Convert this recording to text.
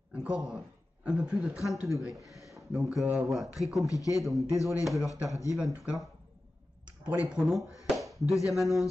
Encore un peu plus de 30 degrés. Donc voilà, très compliqué. Donc désolé de l'heure tardive en tout cas pour les pronos. Deuxième annonce.